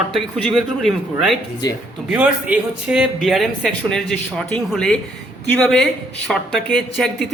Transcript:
শর্টটাকে খুঁজে বের করবো, রিমুভ করবো, রাইট? জি। তো ভিউয়ার্স, এই হচ্ছে বিআরএম সেকশনের যে শর্টিং হলে কিভাবে শর্টটাকে চেক দিতে।